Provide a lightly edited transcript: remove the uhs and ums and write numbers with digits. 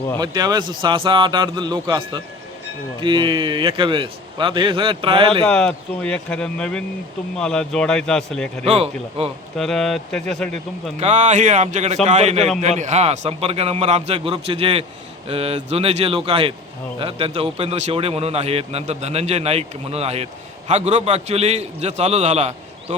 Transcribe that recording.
मग त्यावेळेस सहा सहा आठ आठ लोक असतात की एका वेळेस. पण आता हे सगळं ट्रायल आहे. आता तो एखाद्या नवीन तुम्हाला जोडायचा असेल एखाद्या व्यक्तीला, तर त्याच्यासाठी तुमचा काही आमच्याकडे काही नाही. संपर्क नंबर? हा, संपर्क नंबर आमच्या ग्रुपचे जे जुने जे लोक आहेत, त्यांचा उपेंद्र शेवडे म्हणून आहेत, नंतर धनंजय नाईक म्हणून आहेत. हा ग्रुप ॲक्च्युली जे चालू झाला तो.